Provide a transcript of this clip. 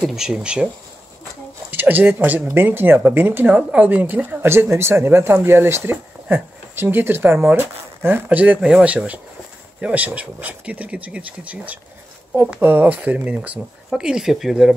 Bir şeymiş ya. Hiç acele etme, acele etme. Benimkini yap. Benimkini al. Al benimkini. Acele etme bir saniye. Ben tam bir yerleştireyim. Heh. Şimdi getir fermuarı. Heh. Acele etme, yavaş yavaş. Yavaş yavaş babacığım. Getir, getir, getir, getir, getir. Hoppa, aferin benim kızıma. Bak Elif yapıyor.